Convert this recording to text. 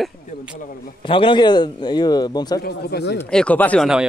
ठाउँको नाम के यो बम सर? ए खोपासी भन्ने ठाउँ।